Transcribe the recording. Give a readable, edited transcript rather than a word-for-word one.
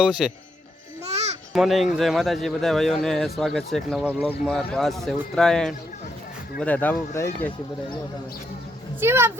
એવું છે. મોર્નિંગ, જય માતાજી બધા ભાઈઓને, સ્વાગત છે એક નવા બ્લોગમાં. તો આજ છે ઉત્તરાયણ, તો બધા ધાબા પર આવી ગયા છે બધા. જો તમે. શિવમ.